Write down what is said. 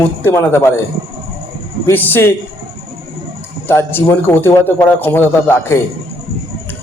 মূর্তি বানাতে পারে। বৃশ্চিক তার জীবনকে অতিবাহিত করার ক্ষমতা তার রাখে।